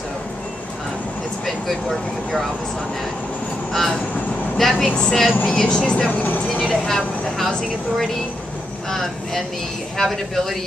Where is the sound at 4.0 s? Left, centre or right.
Left.